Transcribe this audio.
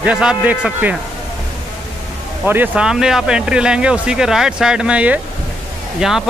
जैसा आप देख सकते हैं। और ये सामने आप एंट्री लेंगे, उसी के राइट साइड में ये यहाँ।